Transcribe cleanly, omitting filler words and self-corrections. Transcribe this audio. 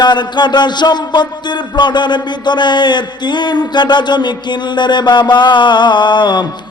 4 কাঠা সম্পত্তির প্লটের ভিতরে 3 কাঠা জমি কিনলে রে বাবা।